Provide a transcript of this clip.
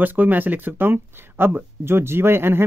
को भी मैं ऐसे लिख सकता हूँ। अब जो g by N है।